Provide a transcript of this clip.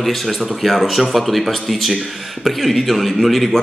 Di essere stato chiaro, se ho fatto dei pasticci, perché io i video non li riguardo.